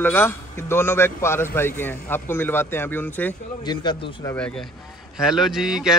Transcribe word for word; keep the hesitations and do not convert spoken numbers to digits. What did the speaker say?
लगा कि दोनों बैग पारस भाई के हैं। आपको मिलवाते हैं अभी उनसे जिनका दूसरा बैग है। हेलो जी, कैसे?